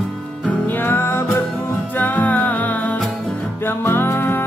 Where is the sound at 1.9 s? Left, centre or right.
Left.